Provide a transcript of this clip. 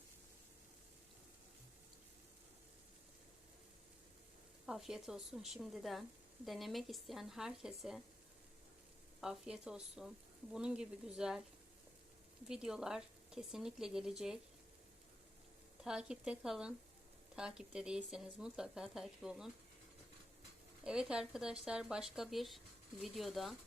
Afiyet olsun şimdiden. Denemek isteyen herkese afiyet olsun. Bunun gibi güzel videolar kesinlikle gelecek. Takipte kalın. Takipte değilseniz mutlaka takip olun. Evet arkadaşlar, başka bir videoda.